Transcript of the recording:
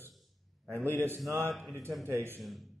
And lead us not into temptation,